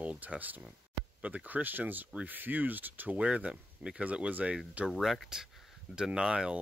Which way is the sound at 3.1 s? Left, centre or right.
Right.